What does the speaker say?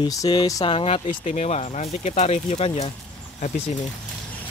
Kondisi sangat istimewa. Nanti kita reviewkan ya habis ini.